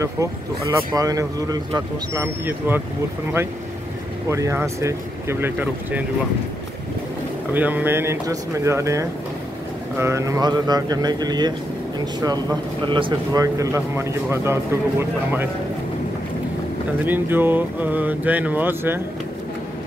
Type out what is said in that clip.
हो। तो अल्लाह पाक ने हुज़ूर अलैहिस्सलाम की ये दुआ कबूल फरमाई और यहाँ से किबले का रुख चेंज हुआ। अभी हम मेन एंट्रेंस में जा रहे हैं नमाज़ अदा करने के लिए। इंशाअल्लाह अल्लाह से दुआ कि अल्लाह हमारी इबादत को कबूल फरमाए। नाज़रीन, जो जाए नमाज़ है।